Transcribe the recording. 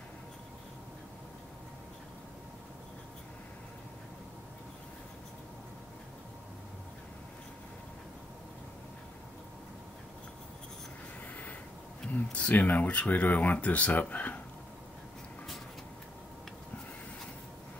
Let's see now, which way do I want this up?